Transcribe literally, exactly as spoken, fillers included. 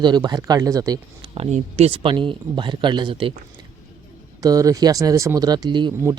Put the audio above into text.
बाहेर काढलं जाते आणि तेच पाणी बाहेर काढलं जाते. तर ही असणारी समुद्रातली मोठी.